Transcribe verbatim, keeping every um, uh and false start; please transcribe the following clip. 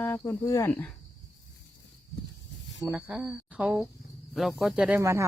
เพื่อนๆนะคะเขา เราก็จะได้มาทำ